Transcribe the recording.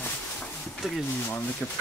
Trillen, man. Ik heb